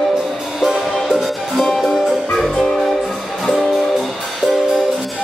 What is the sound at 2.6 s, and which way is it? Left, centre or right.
Music, centre.